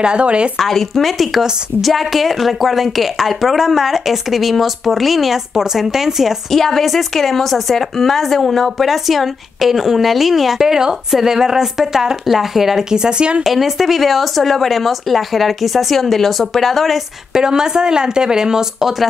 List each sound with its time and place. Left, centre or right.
0.0 s speech: right
0.6 s a woman's voice: centre
6.5 s a woman's voice: centre
12.9 s speech: right
13.4 s a woman's voice: centre
17.3 s speech: centre